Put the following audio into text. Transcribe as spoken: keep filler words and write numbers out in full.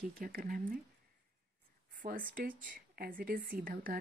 क्या करना है हमने, First stitch as it is सीधा उतार।